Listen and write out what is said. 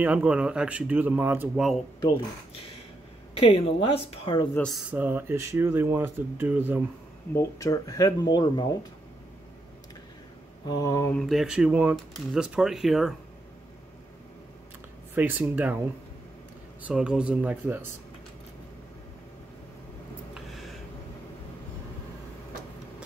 I'm going to actually do the mods while building. Okay, in the last part of this issue, they want us to do the head motor mount. They actually want this part here facing down, so it goes in like this.